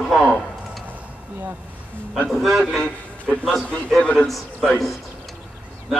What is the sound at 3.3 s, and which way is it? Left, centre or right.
Speech, centre.